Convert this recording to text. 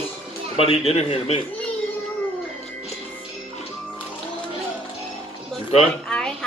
We're about to eat dinner here in a minute. Okay.